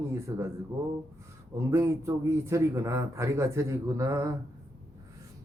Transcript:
있어가지고 엉덩이 쪽이 저리거나 다리가 저리거나.